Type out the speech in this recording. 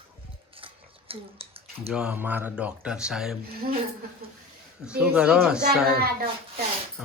જો અમારા ડોક્ટર સાહેબ શું કરો સાહેબ? ડોક્ટર.